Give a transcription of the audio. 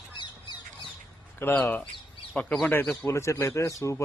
ఇక్కడ పక్క పంట అయితే పూల చెట్లు అయితే సూపర్.